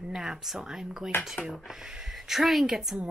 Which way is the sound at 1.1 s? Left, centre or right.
Left.